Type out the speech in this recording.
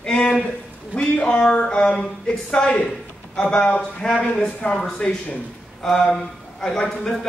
And we are excited about having this conversation. I'd like to lift